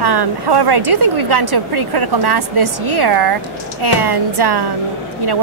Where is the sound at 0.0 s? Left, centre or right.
Right.